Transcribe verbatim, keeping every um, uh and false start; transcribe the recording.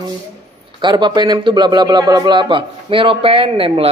Carbapenem itu bla bla bla bla bla apa? Meropenem lah.